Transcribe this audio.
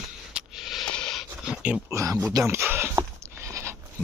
І будемо.